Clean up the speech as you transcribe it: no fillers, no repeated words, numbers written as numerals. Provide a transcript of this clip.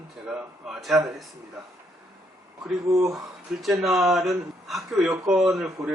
제가 제안을 했습니다. 그리고 둘째 날은 학교 여건을 고려.